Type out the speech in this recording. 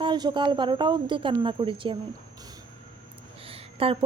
সকাল 12টা অবধি কান্না করেছি আমি। তারপর।